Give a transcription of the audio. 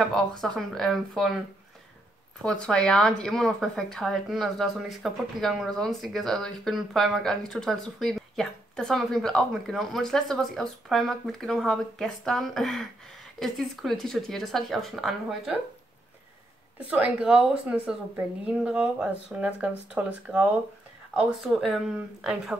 Habe auch Sachen von vor 2 Jahren, die immer noch perfekt halten. Also da ist noch nichts kaputt gegangen oder sonstiges. Also ich bin mit Primark eigentlich total zufrieden. Ja, das haben wir auf jeden Fall auch mitgenommen. Und das Letzte, was ich aus Primark mitgenommen habe gestern, ist dieses coole T-Shirt hier. Das hatte ich auch schon an heute. Das ist so ein graues und ist da so Berlin drauf. Also so ein ganz, ganz tolles Grau. Auch so ein